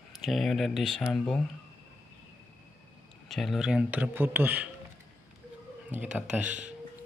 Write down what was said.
Oke, udah disambung jalur yang terputus. Ini kita tes.